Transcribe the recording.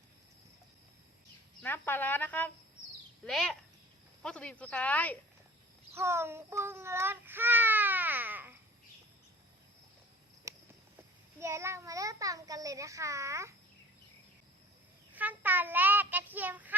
น้ำปลาร้านะครับ และ วัตถุดิบสุดท้าย ผงปรุงรสค่ะ เดี๋ยวเรามาเริ่มตำกันเลยนะคะ ขั้นตอนแรกกระเทียมค่ะ